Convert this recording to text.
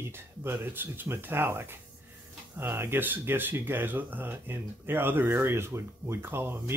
But it's metallic. I guess you guys in other areas would call them a